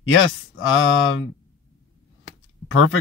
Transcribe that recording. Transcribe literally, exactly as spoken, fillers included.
Yes, um, perfect.